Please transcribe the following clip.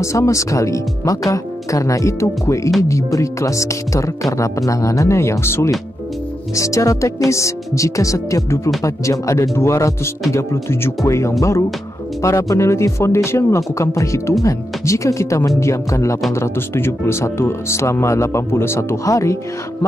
Sama sekali. Maka karena itu kue ini diberi kelas Keter karena penanganannya yang sulit. Secara teknis, jika setiap 24 jam ada 237 kue yang baru, para peneliti Foundation melakukan perhitungan. Jika kita mendiamkan 871 selama 81 hari,